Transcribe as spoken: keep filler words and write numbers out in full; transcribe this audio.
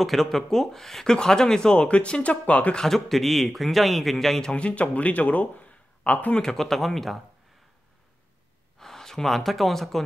괴롭혔고 그 과정에서 그 친척과 그 가족들이 굉장히 굉장히 정신적, 물리적으로 아픔을 겪었다고 합니다. 정말 안타까운 사건.